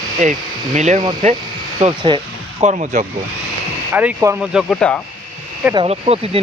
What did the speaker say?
এই মিলের মধ্যে চলছে কর্মযজ্ঞ। আর এই কর্মযজ্ঞটা এটা হলো প্রতিদিন।